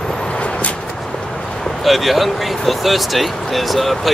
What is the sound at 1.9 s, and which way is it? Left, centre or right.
Speech, centre.